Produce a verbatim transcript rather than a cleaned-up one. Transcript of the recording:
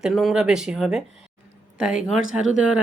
নোংরা বেশি হবে। তাই ঘর ঝাড়ু দেওয়ার।